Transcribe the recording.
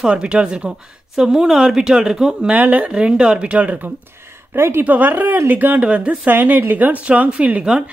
Orbitals இருக்கும். So 3 orbital இருக்கும், மேலே 2 ஆர்பிட்டால் இருக்கும். ரைட், இப்போ வர்ற லிகாண்ட் வந்து cyanide ligand, strong field ligand.